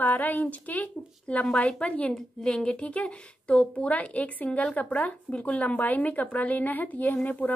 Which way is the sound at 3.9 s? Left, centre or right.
Left.